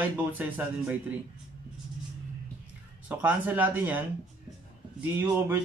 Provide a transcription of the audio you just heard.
Both sides natin by 3. So, cancel natin yan. Du over